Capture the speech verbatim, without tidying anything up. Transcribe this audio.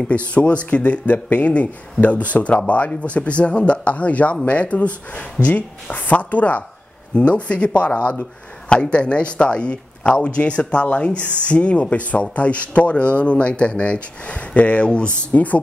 Pessoas que de- dependem da, do seu trabalho e você precisa arranjar métodos de faturar. Não fique parado, a internet está aí, a audiência está lá em cima, pessoal, está estourando na internet. É, os info